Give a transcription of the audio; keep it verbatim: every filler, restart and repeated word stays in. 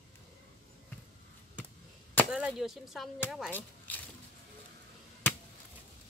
Đây là dừa xiêm xanh nha các bạn.